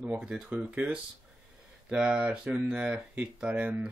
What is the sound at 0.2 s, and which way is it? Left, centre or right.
Speech, centre.